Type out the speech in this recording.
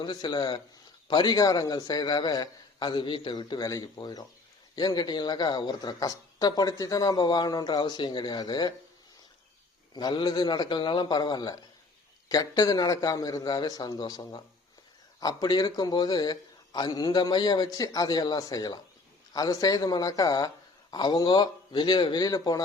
வந்து சில பரிகாரங்கள் செய்தாவே அது வீட்டை விட்டு விலகி போயிடும். ஏன்னு கேட்டிங்கனாக்கா, ஒருத்தரை கஷ்டப்படுத்தி தான் நம்ம வாழணுன்ற அவசியம் கிடையாது. நல்லது நடக்கலைனாலும் பரவாயில்ல, கெட்டது நடக்காமல் இருந்தாவே சந்தோஷம்தான். அப்படி இருக்கும்போது அந்த மையம் வச்சு அதையெல்லாம் செய்யலாம். அதை செய்தோம்னாக்கா அவங்க வெளியில் போனால்.